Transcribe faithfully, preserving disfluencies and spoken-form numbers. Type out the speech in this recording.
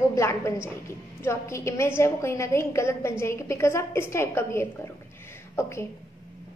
वो ब्लैक बन जाएगी, जो आपकी इमेज है वो कहीं ना कहीं गलत बन जाएगी because आप इस टाइप का बिहेव करोगे। ओके।